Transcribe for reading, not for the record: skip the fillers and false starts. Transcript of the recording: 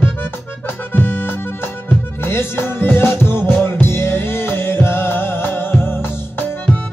Que si un día tú volvieras.